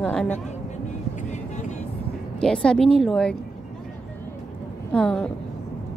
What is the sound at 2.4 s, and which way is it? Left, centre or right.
Speech, centre.